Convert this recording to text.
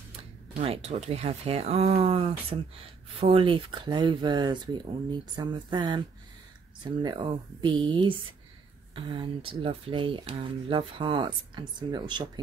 Right, what do we have here? Oh, some four-leaf clovers. We all need some of them. Some little bees and lovely love hearts and some little shopping.